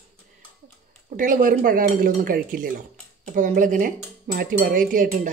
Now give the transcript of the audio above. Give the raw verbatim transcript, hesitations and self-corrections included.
കുട്ടികൾ വെറും പഴമാണെങ്കിലൊന്നും കഴിക്കില്ലല്ലോ. അപ്പോൾ നമ്മളിങ്ങനെ മാറ്റി വെറൈറ്റി ആയിട്ട്.